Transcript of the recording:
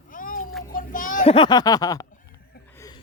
เอ้ามงคลฟาร์ม